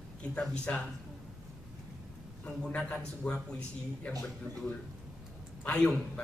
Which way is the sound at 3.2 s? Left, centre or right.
Centre.